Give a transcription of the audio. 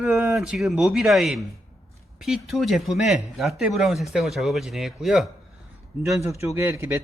지금 모비라임 P2 제품의 라떼 브라운 색상으로 작업을 진행했고요. 운전석 쪽에 이렇게